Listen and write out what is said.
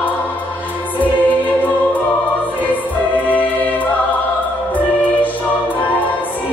Світу возвістила, прийшов Месія.